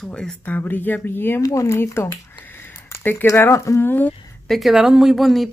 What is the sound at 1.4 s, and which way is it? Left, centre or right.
Speech, left.